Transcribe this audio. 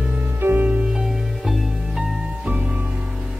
(no speech)